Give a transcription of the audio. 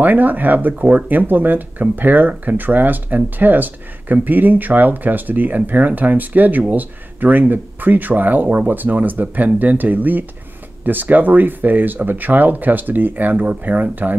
Why not have the court implement, compare, contrast, and test competing child custody and parent time schedules during the pretrial, or what's known as the pendente lite, discovery phase of a child custody and or parent time